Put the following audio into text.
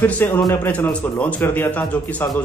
फिर से उन्होंने अपने चैनल्स को लॉन्च कर दिया था, जो कि साल।